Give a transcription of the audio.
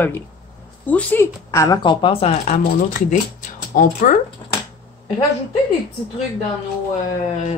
Bien. Aussi, avant qu'on passe à mon autre idée, on peut rajouter des petits trucs dans nos